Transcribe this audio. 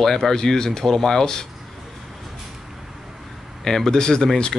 Amp hours used and total miles. But this is the main screen.